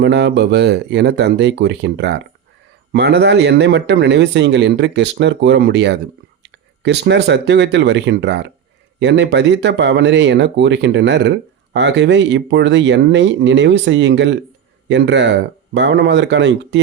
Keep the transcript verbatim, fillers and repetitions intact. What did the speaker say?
மனாபவ என தந்தை கூறுகின்றார். மனதால் என்னை மட்டும் நினைவு செய்யுங்கள் என்று கிருஷ்ணர் கூற முடியாது. கிருஷ்ணர் சத்தியுகத்தில் வருகின்றார். என்னை பதித்த பாவனரே என கூறுகின்றனர். ஆகவே இப்பொழுது என்னை நினைவு செய்யுங்கள் என்ற பாவனமாதற்கான யுக்தி.